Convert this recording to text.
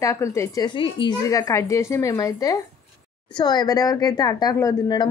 అరిటాకులు తెచ్చేసి ఈజీగా కట్ చేసి మేమైతే, సో ఎవరెవరికైతే అరిటాకులో తినడం.